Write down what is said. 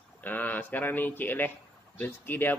Sekarang ni Cik Eleh rezeki dia.